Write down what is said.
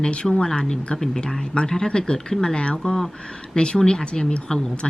ในช่วงเวลาหนึ่งก็เป็นไปได้ บางท่านถ้าเคยเกิดขึ้นมาแล้วก็ในช่วงนี้อาจจะยังมีควันหลงจาก